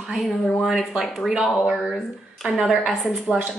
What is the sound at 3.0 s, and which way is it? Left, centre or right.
Speech, centre.